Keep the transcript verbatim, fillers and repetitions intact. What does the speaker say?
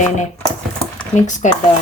એને મિક્સ કરી દેવાનું.